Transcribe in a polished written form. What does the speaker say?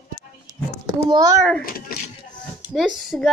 Two more. This guy.